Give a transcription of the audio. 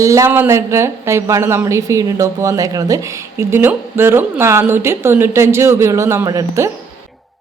എല്ലാം വന്നിട്ട് ടൈപ്പാണ് നമ്മുടെ ഈ ഫീഡിങ് ടോപ്പ് വന്നേക്കണത്. ഇതിനും വെറും 495 രൂപയുള്ളൂ നമ്മുടെ അടുത്ത്.